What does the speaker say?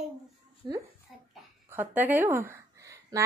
ଖଟା ଖାଇବ?